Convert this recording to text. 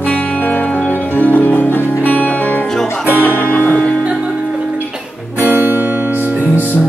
Sa isang